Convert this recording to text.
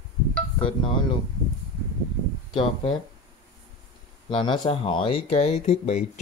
Kết nối luôn. Cho phép là nó sẽ hỏi cái thiết bị.